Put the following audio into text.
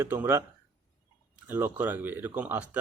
তোমরা লক্ষ্য রাখবে। এরকম আস্তে।